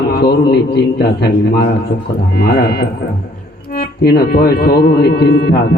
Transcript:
સોરુની ચિંતા થાય, મારા છોકરા, મારા છોકરા, એને તોય સોરુની ચિંતા.